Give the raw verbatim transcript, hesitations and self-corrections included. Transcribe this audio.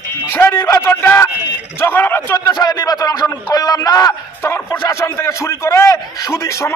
সে নির্বাচনটা যখন আমরা চোদ্দ সালে নির্বাচন অংশগ্রহণ করলাম না, তখন প্রশাসন থেকে শুরু করে সুদী সমাজ।